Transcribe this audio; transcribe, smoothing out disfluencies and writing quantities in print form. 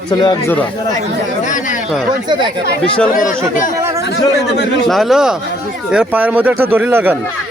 চলে এক জোড়া, হ্যাঁ, বিশাল বড় শকুন। না হলো এর পায়ের মধ্যে একটা দড়ি লাগান।